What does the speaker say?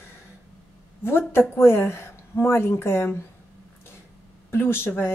Вот такое маленькое плюшевое.